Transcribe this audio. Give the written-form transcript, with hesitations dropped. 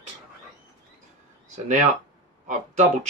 So now I've double